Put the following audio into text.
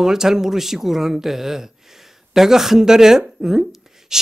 잘 모르시고 그러는데 내가 한 달에